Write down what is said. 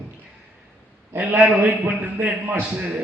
எல்லோரும் வெயிட் பண்ணிட்டு இருந்து ஹெட்மாஸ்டர்.